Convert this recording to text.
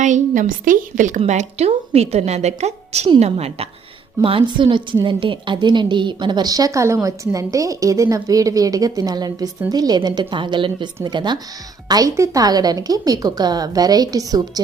Hi, నమస్తే, welcome back to మీతో నాదక్క చిన్న మాట. మాన్సూన్ వచ్చిందంటే అదేనండి, మన వర్షాకాలం వచ్చిందంటే ఏదైనా వేడి వేడిగా తినాలనిపిస్తుంది, లేదంటే తాగాలనిపిస్తుంది కదా. అయితే తాగడానికి మీకు ఒక వెరైటీ సూప్.